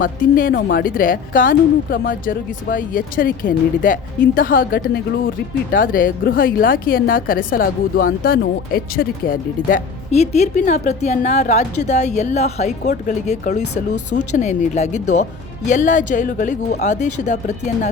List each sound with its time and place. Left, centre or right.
0.0 s a woman's voice: left